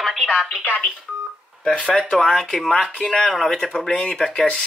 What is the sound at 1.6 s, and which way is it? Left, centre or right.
Speech, left.